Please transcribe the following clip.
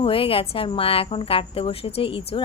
হয়ে গেছে, আর মা এখন কাটতে বসেছে ইঁচড়।